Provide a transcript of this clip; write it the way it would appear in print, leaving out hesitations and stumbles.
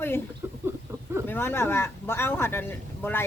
ย แม่มอนว่าบ่เอาฮอดอันบ่ไล่